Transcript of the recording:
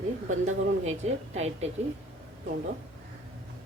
बंद करून घ्यायचे टाईट त्याची तोंड.